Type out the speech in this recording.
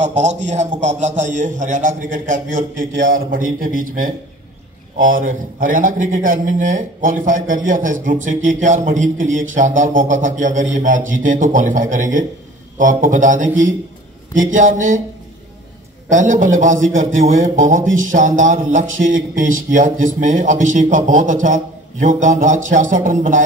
बहुत ही अहम मुकाबला था ये हरियाणा क्रिकेट अकेडमी और केकेआर मढ़ीन के बीच में, और हरियाणा क्रिकेट अकेडमी ने क्वालिफाई कर लिया था इस ग्रुप से। केकेआर मढ़ीन के लिए एक शानदार मौका था कि अगर ये मैच जीते तो क्वालिफाई करेंगे। तो आपको बता दें कि केकेआर ने पहले बल्लेबाजी करते हुए बहुत ही शानदार लक्ष्य एक पेश किया, जिसमें अभिषेक का बहुत अच्छा योगदान रहा, 66 रन बनाए।